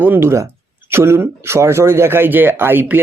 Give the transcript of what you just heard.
বন্ধুরা, চলুন সরাসরি দেখাই যে আইপিএল।